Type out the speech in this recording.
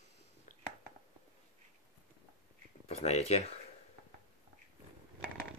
Poznajecie?